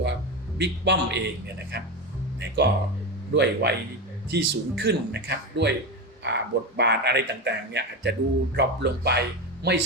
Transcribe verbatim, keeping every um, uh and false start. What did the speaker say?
บิ๊กป้อมเองเนี่ยนะครับเนี่ยก็ด้วยวัยที่สูงขึ้นนะครับด้วย บทบาทอะไรต่างๆเนี่ยอาจจะดู drop ลงไปไม่